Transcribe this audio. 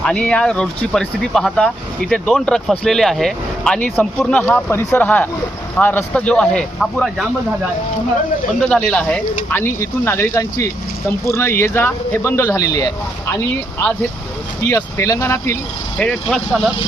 आणि या रोडची परिस्थिती पाहता इथे दोन ट्रक फसलेले आहे आणि संपूर्ण हा परिसर, हा हा रस्ता जो आहे हा पुरा जाम झाला आहे, पूर्ण बंद झालेला आहे आणि इथून नागरिकांची संपूर्ण ये जा हे बंद झालेली आहे. आणि आज हे ती तेलंगणातील हे ट्रक चालक.